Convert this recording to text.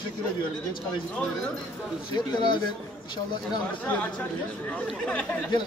Teşekkür ediyorum genç kalecilere. Hep beraber inşallah inandık geldik buraya. Gelin.